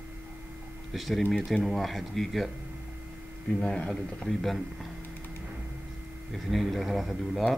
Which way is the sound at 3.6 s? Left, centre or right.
Centre.